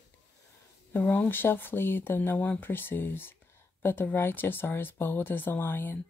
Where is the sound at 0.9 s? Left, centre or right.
Left.